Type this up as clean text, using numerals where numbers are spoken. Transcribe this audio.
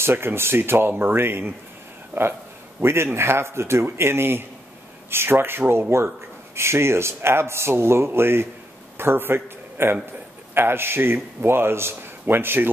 Sikken Cetol Marine, we didn't have to do any structural work. She is absolutely perfect and as she was when she